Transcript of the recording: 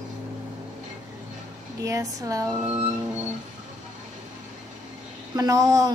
Dia selalu menolong.